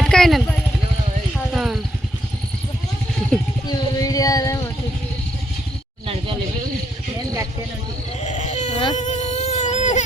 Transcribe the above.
కాయనను. వీడియోలే.